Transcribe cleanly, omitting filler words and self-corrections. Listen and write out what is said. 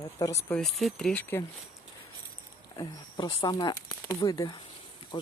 Та розповісти трішки про саме види.